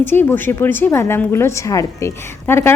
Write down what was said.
নিচেই বসে পড়েছি বাদামগুলো ছাড়তে। তার কারণ।